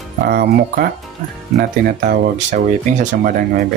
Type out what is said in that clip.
Muka na tinatawag sa waiting sa Sumadang Nueva.